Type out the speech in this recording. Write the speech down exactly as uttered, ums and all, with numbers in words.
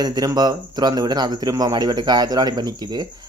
திரும்ப திறந்து விட அது திரும்ப அடிபட்டு காயத்தோட இப்போ நிற்கிது.